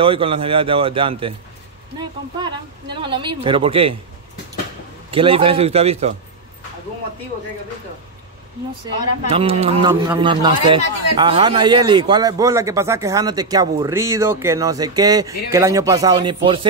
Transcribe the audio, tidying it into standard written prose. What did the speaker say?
Hoy con las Navidades de antes? No se comparan, no es lo mismo. ¿Pero por qué? ¿Qué es la diferencia que usted ha visto? ¿Algún motivo que haya visto? No sé. No sé. Ajá, Nayeli, ¿cuál es vos la que pasás quejándote que aburrido, que no sé qué, que el año pasado ni por